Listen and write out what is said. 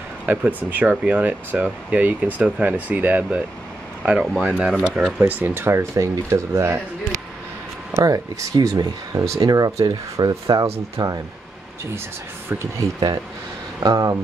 I put some Sharpie on it, so yeah, you can still kind of see that, but I don't mind that. I'm not going to replace the entire thing because of that. Alright, excuse me. I was interrupted for the 1000th time. Jesus, I freaking hate that.